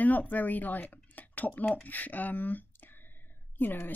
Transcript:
They're not very like top notch. You know,